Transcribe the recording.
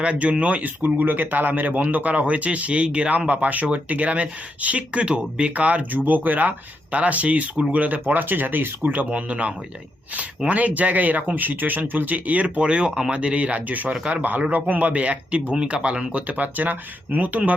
থাকার জন্য স্কুলগুলোকে তালা মেরে বন্ধ করা হয়েছে। সেই গ্রাম বা পার্শ্ববর্তী গ্রামের শিক্ষিত বেকার যুবকেরা তারা সেই স্কুলগুলোতে পড়াচ্ছে, যাতে স্কুলটা বন্ধ না হয়ে যায়। অনেক জায়গায় এরকম সিচুয়েশান চলছে। এরপরেও আমাদের এই রাজ্য সরকার ভালো রকমভাবে অ্যাক্টিভ ভূমিকা পালন করতে পারছে না। নতুনভাবে।